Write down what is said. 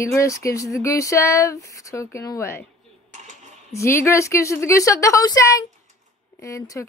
Zegras gives to the Gusev, taken away. Zegras gives to the Gusev, the Hosang, and took.